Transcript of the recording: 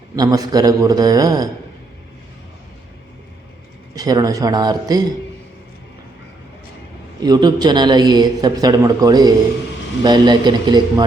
ನಮಸ್ಕಾರ ಗುರುದೇವ, ಶರಣು ಶರಣಾರ್ಥಿ. ಯೂಟ್ಯೂಬ್ ಚಾನಲಾಗಿ ಸಬ್ಸ್ಕ್ರೈಬ್ ಮಾಡ್ಕೊಳ್ಳಿ, bell icon click ಮಾಡಿ.